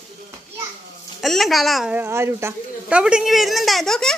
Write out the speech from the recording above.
എല്ലാം കള ആരൂട്ടാ. ടോപ്പിട്ട് ഇങ്ങി വരുന്നുണ്ടാ ഇതൊക്കെ.